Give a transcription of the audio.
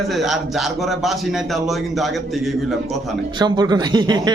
আছে, আর যার ঘরে বাসি নাই তার লয় কিন্তু আগের থেকে কইলাম কথা নাই, সম্পর্ক নাই।